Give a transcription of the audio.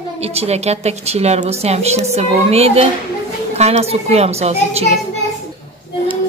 Ichida katta kichiklar bo'lsa ham hech narsa bo'lmaydi. Qaynoq suv quyamiz hozir ichiga.